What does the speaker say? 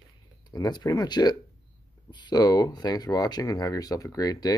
And that's pretty much it. So, thanks for watching and have yourself a great day.